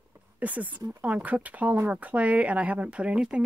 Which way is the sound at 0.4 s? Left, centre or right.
Centre.